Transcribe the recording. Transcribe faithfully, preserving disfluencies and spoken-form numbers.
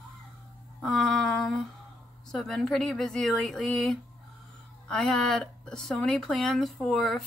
Um, so I've been pretty busy lately. I had so many plans for